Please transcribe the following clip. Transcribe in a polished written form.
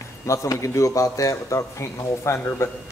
Nothing we can do about that without painting the whole fender, but